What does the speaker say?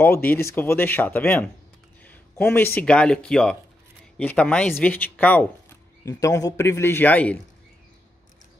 Qual deles que eu vou deixar, tá vendo? Como esse galho aqui, ó, ele tá mais vertical, então eu vou privilegiar ele.